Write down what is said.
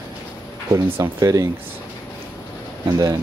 Put in some fittings and then